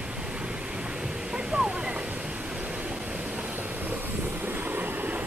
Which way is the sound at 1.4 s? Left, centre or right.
Right.